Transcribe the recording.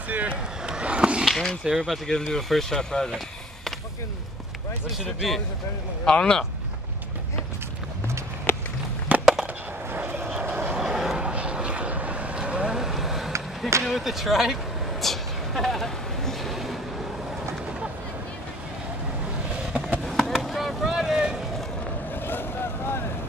Here. Brian's here. We're about to get him to do a first try Friday. What should it be? I don't know. What? Kicking it with the trike? First try Friday! First try Friday.